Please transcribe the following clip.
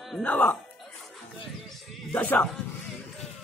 नव, 10।